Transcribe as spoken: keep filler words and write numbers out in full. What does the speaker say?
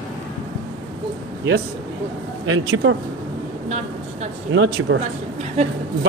Good. Yes? Good. And cheaper? Not not cheap. Not cheaper. Not cheap.